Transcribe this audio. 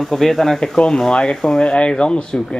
Probeert daar nog te komen, maar hij gaat gewoon weer ergens anders zoeken.